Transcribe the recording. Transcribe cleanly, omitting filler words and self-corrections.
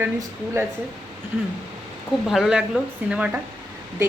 School আছে। খুব ভালো লাগলো সিনেমাটা।